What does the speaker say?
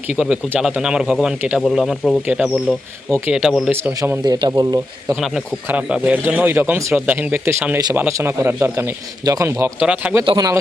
কী করবে, খুব জ্বালাতন, আমার ভগবানকে এটা বললো, আমার প্রভুকে এটা বললো, ওকে এটা বললো, ইসকন সম্বন্ধে এটা বললো, তখন আপনি খুব খারাপ লাগবে। এর জন্য ওই রকম শ্রদ্ধাহীন ব্যক্তির সামনে এসব আলোচনা করার দরকার নেই। যখন ভক্তরা থাকবে তখন।